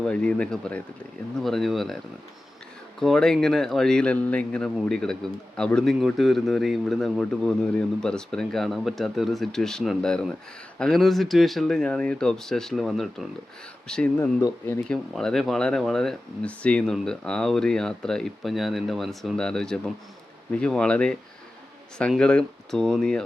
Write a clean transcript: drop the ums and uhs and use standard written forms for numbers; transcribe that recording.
വഴി എന്നൊക്കെ പറയത്തില്ലേ എന്ന് പറഞ്ഞ പോലായിരുന്നു. കോട ഇങ്ങനെ വഴിയിലെല്ലാം ഇങ്ങനെ മൂടി കിടക്കും. അവിടുന്ന് ഇങ്ങോട്ട് വരുന്നവരെയും ഇവിടുന്ന് അങ്ങോട്ട് പോകുന്നവരെയും ഒന്നും പരസ്പരം കാണാൻ പറ്റാത്ത ഒരു സിറ്റുവേഷൻ ഉണ്ടായിരുന്നു. അങ്ങനെ ഒരു സിറ്റുവേഷനിൽ ഞാൻ ഈ ടോപ്പ് സ്റ്റേഷനിൽ വന്നിട്ടുണ്ട്. പക്ഷേ ഇന്നെന്തോ എനിക്ക് വളരെ വളരെ വളരെ മിസ് ചെയ്യുന്നുണ്ട് ആ ഒരു യാത്ര. ഇപ്പം ഞാൻ എന്റെ മനസ്സുകൊണ്ട് ആലോചിച്ചപ്പം എനിക്ക് വളരെ സങ്കടം തോന്നിയ.